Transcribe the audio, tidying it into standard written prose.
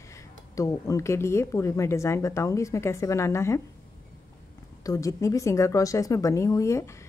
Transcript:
तो उनके लिए पूरी मैं डिज़ाइन बताऊंगी इसमें कैसे बनाना है। तो जितनी भी सिंगल क्रोशिया इसमें बनी हुई है।